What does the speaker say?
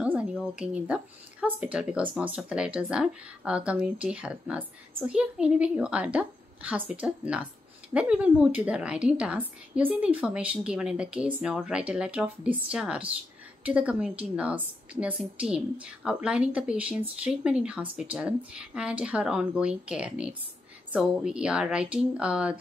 And you're working in the hospital because most of the letters are community health nurse. So here anyway you are the hospital nurse. Then we will move to the writing task. Using the information given in the case note, write a letter of discharge to the community nursing team outlining the patient's treatment in hospital and her ongoing care needs. So we are writing the